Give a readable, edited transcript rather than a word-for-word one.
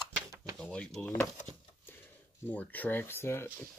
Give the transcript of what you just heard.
Like a light blue. More Trackset.